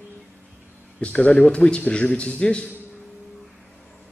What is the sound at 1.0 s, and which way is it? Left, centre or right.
A man's voice, left.